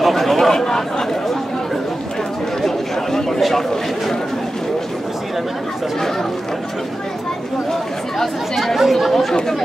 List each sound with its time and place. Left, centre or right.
0.0 s chatter: centre
0.6 s speech: centre
2.6 s chatter: centre
8.7 s chatter: centre